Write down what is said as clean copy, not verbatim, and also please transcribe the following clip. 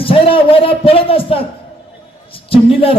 सैरा वैरा पळत असतात. चिमणीला.